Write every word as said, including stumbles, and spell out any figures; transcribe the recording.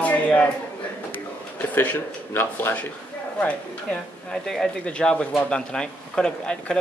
Only, uh, Efficient, not flashy. Right, yeah. I think I think the job was well done tonight. I could have I could have.